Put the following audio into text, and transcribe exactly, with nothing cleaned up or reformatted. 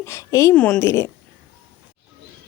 এই মন্দিরে।